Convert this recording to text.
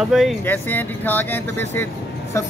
भाई कैसे हैं? ठीक ठाक हैं? तबीयत से सब।